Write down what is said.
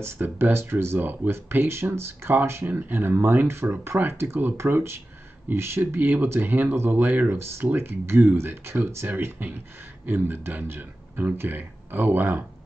The best result. With patience, caution, and a mind for a practical approach, you should be able to handle the layer of slick goo that coats everything in the dungeon. Okay. Oh, wow.